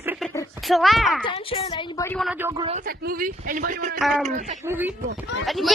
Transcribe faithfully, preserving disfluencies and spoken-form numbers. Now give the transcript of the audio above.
Attention! Anybody wanna do a Gorilla Tag movie? Anybody wanna do a Gorilla Tag movie? Anybody?